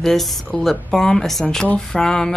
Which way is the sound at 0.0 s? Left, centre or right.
Centre.